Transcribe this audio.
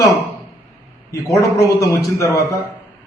ఈ కూటమి ప్రభుత్వం వచ్చిన తర్వాత.